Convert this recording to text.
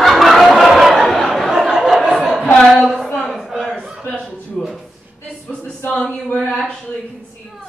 Listen, Kyle, this song is very special to us. This was the song you were actually conceived.